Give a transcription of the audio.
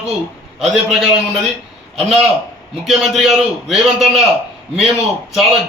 అదే ప్రకారంగా ఉన్నది. అన్న ముఖ్యమంత్రి గారు రేవంత్ అన్న, మేము చాలా